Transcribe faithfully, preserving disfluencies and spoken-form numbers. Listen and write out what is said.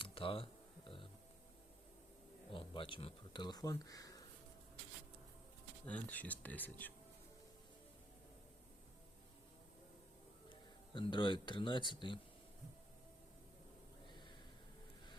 Та, о, бачимо про телефон N шість тисяч. Android тринадцять.